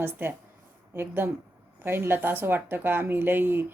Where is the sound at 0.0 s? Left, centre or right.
Right.